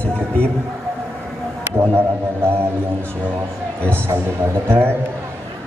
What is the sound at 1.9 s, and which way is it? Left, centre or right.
Speech, right.